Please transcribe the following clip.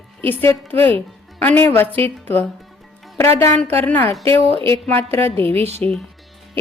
ઈશત્વ અને વશિત્વ પ્રદાન કરનાર તેઓ એકમાત્ર દેવી છે.